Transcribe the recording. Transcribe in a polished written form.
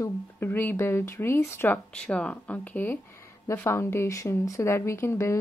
To rebuild, restructure, okay, the foundation so that we can build.